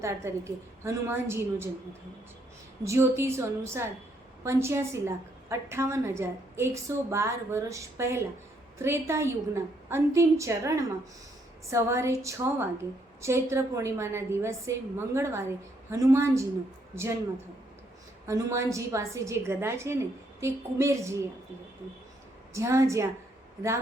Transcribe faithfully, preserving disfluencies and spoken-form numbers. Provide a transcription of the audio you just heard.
અવતાર તરીકે હનુમાનજીનો જન્મ થયો છે. જ્યોતિષ અનુસાર પંચ્યાસી લાખ અઠ્ઠાવન હજાર એકસો બાર વર્ષ પહેલાં ત્રેતા યુગના અંતિમ ચરણમાં સવારે છ વાગે ચૈત્ર પૂર્ણિમાના દિવસે મંગળવારે હનુમાનજીનો જન્મ થયો હતો. હનુમાનજી પાસે જે ગદા છે ને, તે કુબેરજીએ આપી હતી. જ્યાં જ્યાં રામ.